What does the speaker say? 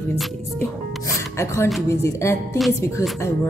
Wednesdays. I can't do Wednesdays, and I think it's because I work.